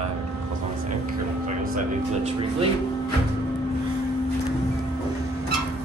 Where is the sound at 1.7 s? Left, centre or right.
Centre.